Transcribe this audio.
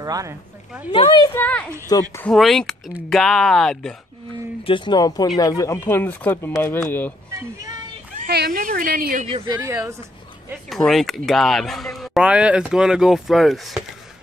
No, he's not. The prank god. Just know I'm putting this clip in my video. Hey, I'm never in any of your videos. Prank god. Mariah is going to go first.